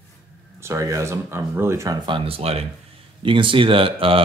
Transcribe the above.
Sorry guys, I'm really trying to find this lighting. You can see that